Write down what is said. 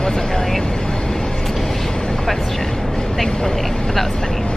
Wasn't really a question, thankfully, but that was funny.